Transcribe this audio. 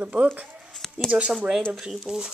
The book. These are some random people.